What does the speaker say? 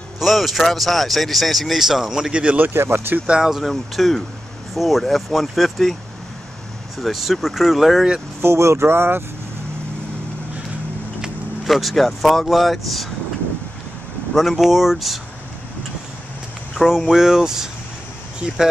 Hello, it's Travis Hyatt, Sandy Sansing Nissan. I want to give you a look at my 2002 Ford F-150. This is a SuperCrew Lariat, four-wheel drive. Truck's got fog lights, running boards, chrome wheels, keypad.